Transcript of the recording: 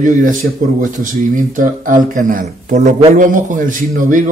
Y gracias por vuestro seguimiento al canal. Por lo cual vamos con el signo Virgo.